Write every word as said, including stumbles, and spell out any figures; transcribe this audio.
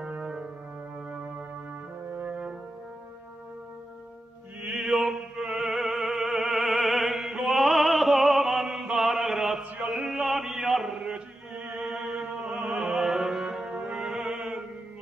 Io vengo a domandare grazia alla mia regina.